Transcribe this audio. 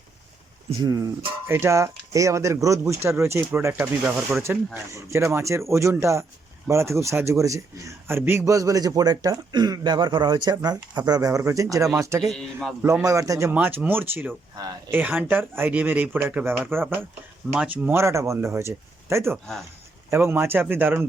এটা এই আমাদের গ্রোথ বুস্টার রয়েছে, এই প্রোডাক্ট আপনি ব্যবহার করেছেন, যেটা মাছের ওজনটা বাড়াতে খুব সাহায্য করেছে। আর বিগ বস বলে যে প্রোডাক্টটা ব্যবহার করা হয়েছে আপনারা ব্যবহার করেছেন, যেটা মাছটাকে লম্বা বাড়তে, যে মাছ মরছিল, এই হান্টার আইডিএমের এই প্রোডাক্টটা ব্যবহার করে আপনার মাছ মরাটা বন্ধ হয়েছে, তাই তো? হ্যাঁ। এবং মাছে আপনি দারুণ।